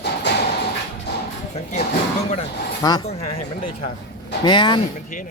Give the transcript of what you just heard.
สังเกตเบิ่งว่าดัง ฮะ ต้องหาให้มันได้ฉาก แมน ให้มันเทนะ